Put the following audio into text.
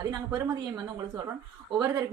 நாங்கள் பெறுமதியையும் வந்து உங்களுக்கு சொல்றோம். ஒவ்வொருத்தருக்கு.